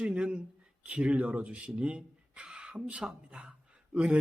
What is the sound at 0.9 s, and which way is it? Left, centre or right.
Speech, right.